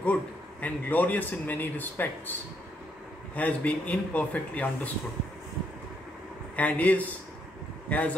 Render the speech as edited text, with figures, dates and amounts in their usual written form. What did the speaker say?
Good and glorious in many respects, has been imperfectly understood, and is, as